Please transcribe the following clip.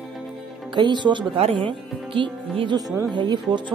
कई सोर्स बता रहे हैं कि ये जो सॉन्ग है ये फोर्थ।